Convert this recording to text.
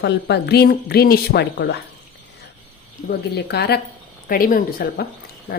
ಸ್ವಲ್ಪ ಗ್ರೀನಿಶ್ ಮಾಡಿಕೊಳ್ಳುವ. ಇವಾಗ ಇಲ್ಲಿ ಖಾರ ಕಡಿಮೆ ಉಂಟು ಸ್ವಲ್ಪ. ನಾನು.